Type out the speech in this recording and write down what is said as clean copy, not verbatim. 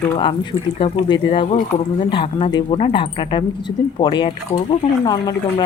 তো আমি সুতির কাপড় বেঁধে রাখবো, কোনো মতন ঢাকনা দেবো না, ঢাকনাটা আমি কিছুদিন পরে অ্যাড করবো। মানে নর্মালি তোমরা।